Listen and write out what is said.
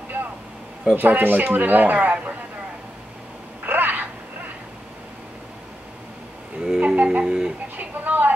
Stop talking like you want it.